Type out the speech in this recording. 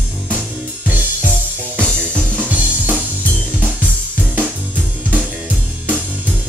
(no speech)